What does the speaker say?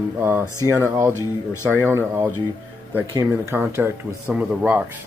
Sienna algae or Ciona algae that came into contact with some of the rocks.